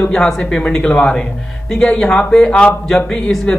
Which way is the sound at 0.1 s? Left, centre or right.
Centre.